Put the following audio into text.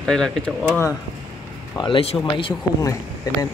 Đây là cái chỗ họ lấy số máy số khung này, anh em.